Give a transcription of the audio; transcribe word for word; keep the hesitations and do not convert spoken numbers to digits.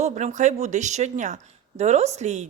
Добрим хай буде щодня, дорослі й.